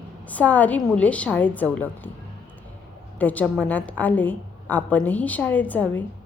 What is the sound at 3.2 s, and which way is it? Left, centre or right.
A woman's voice, centre.